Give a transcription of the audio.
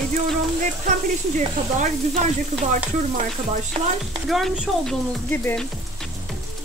Ediyorum ve pembeleşinceye kadar güzelce kızartıyorum arkadaşlar. Görmüş olduğunuz gibi.